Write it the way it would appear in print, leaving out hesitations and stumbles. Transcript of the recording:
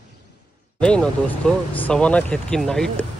नहीं ना दोस्तों, सवाना खेत की नाइट।